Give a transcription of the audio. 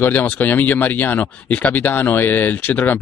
Ricordiamo Scognamiglio e Marigliano, il capitano e il centrocampista.